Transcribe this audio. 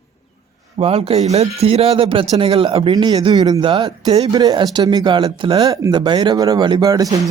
வாழ்க்கையில் தீராத பிரச்சனைகள் அப்படின்னு எதுவும் இருந்தால் தேய்பிறை அஷ்டமி காலத்தில் இந்த பைரவரை வழிபாடு செஞ்சு.